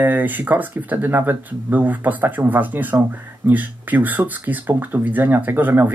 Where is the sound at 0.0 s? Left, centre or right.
Right.